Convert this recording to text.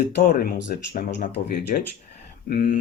Edytory muzyczne, można powiedzieć.